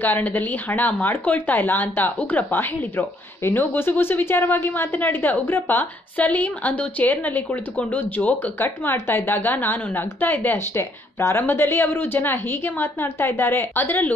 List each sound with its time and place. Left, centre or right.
0.0 s speech: left
8.5 s speech: left